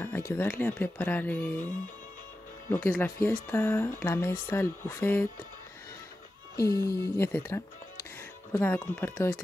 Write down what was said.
Ayudarle a preparar lo que es la fiesta, la mesa, el buffet y etcétera. Pues nada, comparto este.